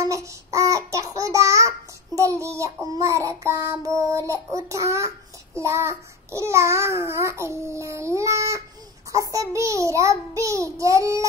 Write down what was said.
पाक खुदा, दलिया उमर का बोल उठा। ला इलाहा इल्लल्लाह हस्बी रब्बी जल्ल।